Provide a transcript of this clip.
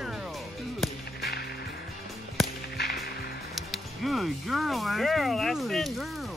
Good girl, Aspen. Girl, Aspen. Good girl.